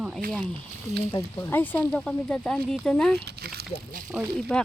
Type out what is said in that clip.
Oh, ayan. Ay, saan daw kami dadaan dito na? O, iba.